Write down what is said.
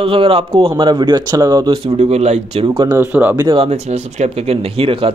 दोस्तों अगर आपको हमारा वीडियो अच्छा लगा हो तो इस वीडियो को लाइक जरूर करना दोस्तों। और अभी तक आपने चैनल सब्सक्राइब करके नहीं रखा।